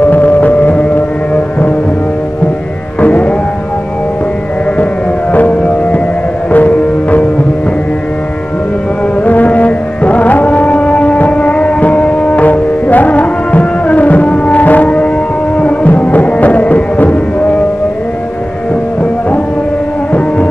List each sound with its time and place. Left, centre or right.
0.0 s music: left
3.0 s music: left
5.3 s music: left
9.2 s music: left
20.1 s music: left